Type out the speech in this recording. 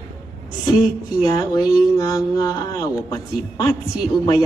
Seki a oe i gagā ua patipati uma.